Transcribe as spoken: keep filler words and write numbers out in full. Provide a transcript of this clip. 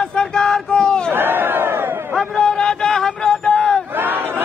सरकारको, हाम्रो राजा हाम्रो देश।